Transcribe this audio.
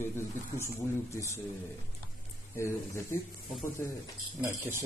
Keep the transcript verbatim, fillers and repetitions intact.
Του Διοικητικού Συμβουλίου της ε, ε, ΔΕΤΥΠ, οπότε... Ναι, και σε